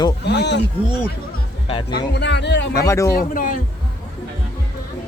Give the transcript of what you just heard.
ไม่ต้องพูด 8 นิ้ว เดี๋ยวมาดู